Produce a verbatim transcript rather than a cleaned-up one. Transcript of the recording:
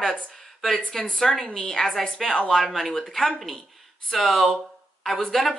But it's concerning me as I spent a lot of money with the company. So I was gonna